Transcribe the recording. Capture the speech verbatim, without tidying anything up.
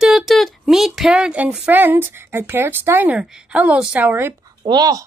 Meet Parrot and friends at Parrot's Diner. Hello, Sour Ape. Oh.